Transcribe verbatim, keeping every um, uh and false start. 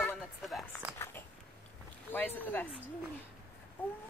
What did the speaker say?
The one that's the best. Why is it the best?